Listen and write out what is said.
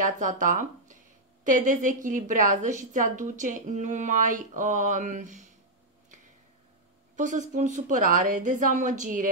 Viața ta, te dezechilibrează și ți aduce numai, pot să spun, supărare, dezamăgire.